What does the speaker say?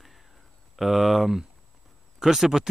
Kar se pa